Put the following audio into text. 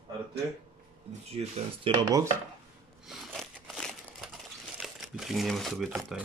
Karty. Gdzie ten styrobox? Wyciągniemy sobie tutaj.